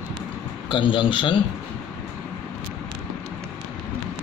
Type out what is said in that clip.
Conjunction.